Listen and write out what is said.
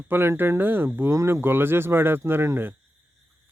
చెప్పాలంటే అండి భూమిని గుల్ల చేసి పడేస్తున్నారండి.